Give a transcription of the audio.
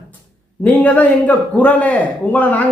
நீங்கள் தான் எங்கள் குரலே, உங்களை நாங்கள்.